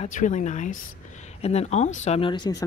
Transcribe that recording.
That's really nice. And then also I'm noticing some